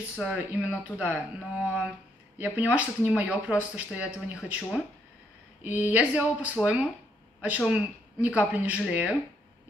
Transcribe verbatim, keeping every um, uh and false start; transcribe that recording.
Именно туда. Но я поняла, что это не мое просто, что я этого не хочу. И я сделала по-своему, о чем ни капли не жалею.